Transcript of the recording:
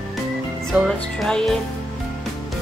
So let's try it.